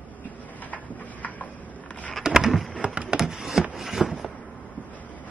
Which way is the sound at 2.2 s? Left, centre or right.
Centre.